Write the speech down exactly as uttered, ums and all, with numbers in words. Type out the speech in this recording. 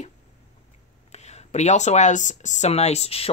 But he also has some nice short.